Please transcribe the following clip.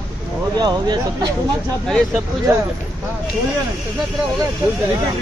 हो गया, हो गया सब कुछ। अरे सब कुछ हो गया।